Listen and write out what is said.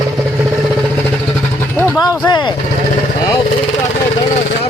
શું ભાવ છે? ભાવ પૂછતા.